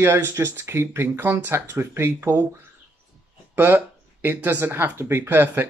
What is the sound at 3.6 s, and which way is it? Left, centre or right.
Speech, right.